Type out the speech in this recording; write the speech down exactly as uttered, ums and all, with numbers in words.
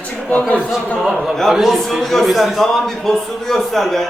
Çıkıp Ya kaleci çıkıp alamaz abi. Ya Kaleci pozisyonu göster. Tamam, bir pozisyonu göster be.